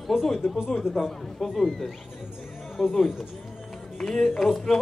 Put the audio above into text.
Позуйте, позуйте там, позуйте, позуйте. І розкривайте.